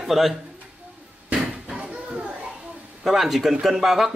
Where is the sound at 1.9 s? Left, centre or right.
Right.